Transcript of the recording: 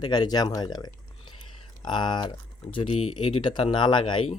গাড়ি জ্যাম হয়ে যাবে। আর যদি এই দুইটা তার না লাগাই।